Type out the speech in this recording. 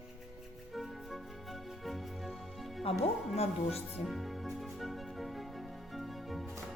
Або на дошці.